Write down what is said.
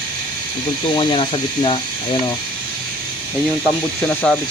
Yung tuntungan niya nasa gitna. Ayan o. Yan yung tambutso na sabit.